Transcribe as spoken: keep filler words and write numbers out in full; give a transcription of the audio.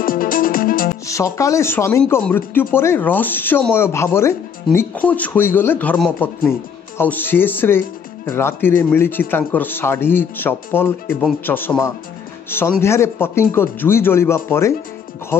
ସକାଳେ ସ୍ୱାମୀଙ୍କ ମୃତ୍ୟୁ ପରେ ରହସ୍ୟମୟ ଭାବରେ ନିଖୋଜ ହୋଇଗଲେ ଧର୍ମପତ୍ନୀ। ଆଉ ଶେଷରେ ରାତିରେ ମିଳିଛି ତାଙ୍କର ଶାଢ଼ୀ, ଚପଲ ଏବଂ ଚଷମା। ସନ୍ଧ୍ୟାରେ ପତିଙ୍କ ଜୁଇ ଜଳିବା ପରେ ଘରୁ।